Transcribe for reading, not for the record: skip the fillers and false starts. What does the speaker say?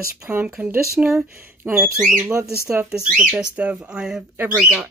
Prime Conditioner, and I absolutely love this stuff. This is the best stuff I have ever got.